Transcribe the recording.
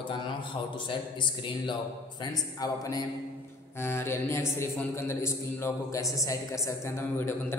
बता रहा हूँ how to set screen lock. Friends, आप अपने Realme X3 phone के अंदर स्क्रीन लॉक को कैसे सेट कर सकते हैं, तो मैं वीडियो के अंदर।